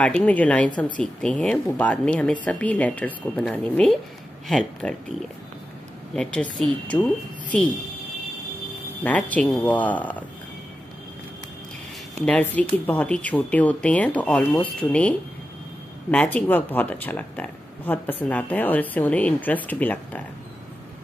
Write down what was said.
Starting में जो lines हम सीखते हैं वो बाद में हमें सभी लेटर्स को बनाने में हेल्प करती है। Letter C to C, matching work. Nursery kid बहुत ही छोटे होते हैं तो ऑलमोस्ट उन्हें मैचिंग वर्क बहुत अच्छा लगता है, बहुत पसंद आता है और इससे उन्हें इंटरेस्ट भी लगता है।